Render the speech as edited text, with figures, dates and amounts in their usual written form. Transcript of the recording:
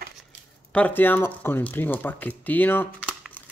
Partiamo con il primo pacchettino.